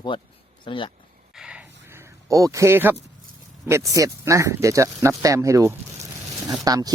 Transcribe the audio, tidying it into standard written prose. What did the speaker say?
พวดสำนี้ละ โอเคครับ เบ็ดเสร็จนะ เดี๋ยวจะนับแต้มให้ดู นะครับตาม